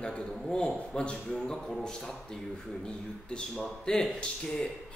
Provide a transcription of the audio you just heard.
だけども、自分が殺したっていうふうに言ってしまって死刑。